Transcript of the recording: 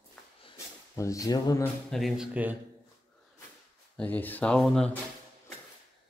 Вот сделана римская. Здесь сауна.